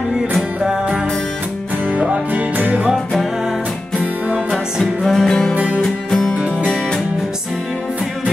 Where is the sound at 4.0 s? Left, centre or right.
Right.